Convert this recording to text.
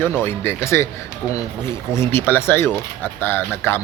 Yun o hindi. Kasi kung hindi pala sa'yo at nagkamali.